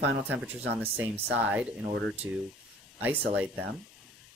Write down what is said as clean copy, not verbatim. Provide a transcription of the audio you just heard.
Final temperatures on the same side in order to isolate them.